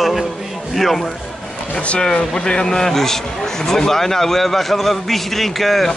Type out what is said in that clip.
Jammer. Het wordt weer een... Dus vandaar, nou, wij gaan nog even een biertje drinken.